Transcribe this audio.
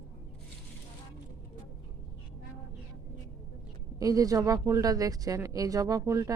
এই যে জবা ফুলটা দেখছেন, এই জবা ফুলটা।